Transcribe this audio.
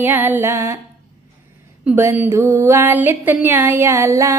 न्यायाला, बंधू आलेत न्यायाला.